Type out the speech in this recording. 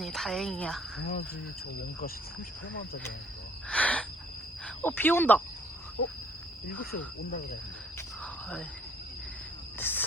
다행이야. 당연하지. 저 원가 38만 원짜리라니까. 어, 비 온다. 7시에 온다 그랬는데. 헐. 됐어.